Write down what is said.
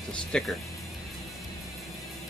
It's a sticker.